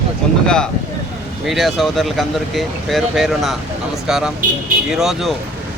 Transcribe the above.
ముందుగా మీడియా సోదరులకు అందరికీ పేరు పేరున నమస్కారం. ఈరోజు